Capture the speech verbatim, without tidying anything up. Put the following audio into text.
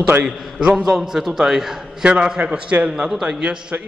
Tutaj rządzący, tutaj hierarchia kościelna, tutaj jeszcze.